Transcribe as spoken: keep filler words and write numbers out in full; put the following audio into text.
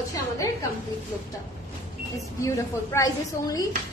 হচ্ছে আমাদের কমপ্লিট লুকটা। It's beautiful. Price is only.